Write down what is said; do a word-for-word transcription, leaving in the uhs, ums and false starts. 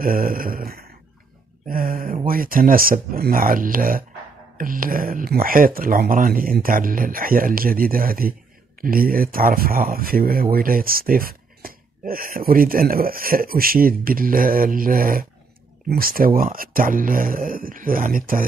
ويتناسب مع المحيط العمراني نتاع الأحياء الجديدة هذه اللي تعرفها في ولاية سطيف. أريد أن أشيد بالمستوى تاع يعني تاع.